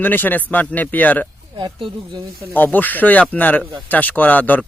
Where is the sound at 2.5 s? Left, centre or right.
Left.